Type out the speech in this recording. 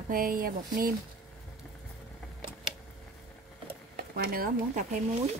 Phê bột nêm và nửa muỗng cà phê muối.